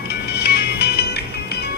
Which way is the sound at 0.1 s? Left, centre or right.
Left.